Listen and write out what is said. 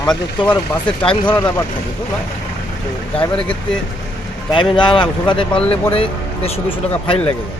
আমাদের তো আবার বাসের টাইম ধরার ব্যাপার থাকে তো না, তো ড্রাইভারের ক্ষেত্রে টাইমে না ঢোকাতে পারলে পরে 150-200 টাকা ফাইন লেগে যায়।